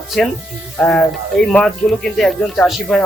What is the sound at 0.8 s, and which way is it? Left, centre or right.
Speech, centre.